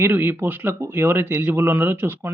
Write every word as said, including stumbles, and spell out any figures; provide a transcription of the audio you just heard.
మీరు ఈ పోస్టులకు ఎవరైతే ఎలిజిబుల్ ఉన్నారో చూసుకోండి.